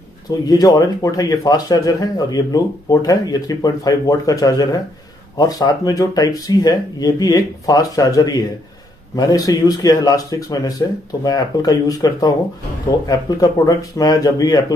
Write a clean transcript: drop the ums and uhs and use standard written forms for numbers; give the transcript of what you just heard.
तो ये जो ऑरेंज पोर्ट है ये फास्ट चार्जर है और ये ब्लू पोर्ट है ये 3.5 वॉट का चार्जर है और साथ में जो टाइप सी है ये भी एक फास्ट चार्जर ही है। मैंने इसे यूज किया है लास्ट 6 महीने से। तो मैं एप्पल का यूज करता हूँ। तो एप्पल का प्रोडक्ट्स मैं जब भी एप्पल